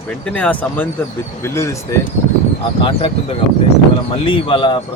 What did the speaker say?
వెంటనే ఆ సంబంధిత బిల్లు ఇస్తే ఆ కాంట్రాక్ట్ ఉంది కాబట్టి ఇవాళ మళ్ళీ ఇవాళ.